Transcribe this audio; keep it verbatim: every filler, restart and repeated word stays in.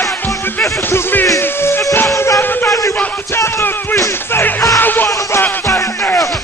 I want you to listen to me. It's time to rock the right, you want the chapter three. Say, I wanna rock right now.